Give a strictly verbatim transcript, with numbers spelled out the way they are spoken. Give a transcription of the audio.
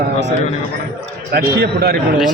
ರಾಜಕೀಯ ಪುಡಾರಿಗಳು.